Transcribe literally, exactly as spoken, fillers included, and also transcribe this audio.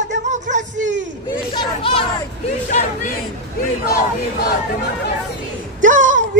Democracy! We shall fight, we shall win. Viva, viva democracy! Down.